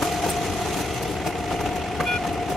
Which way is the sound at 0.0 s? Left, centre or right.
Centre.